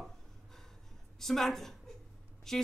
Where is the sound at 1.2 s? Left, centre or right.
Centre.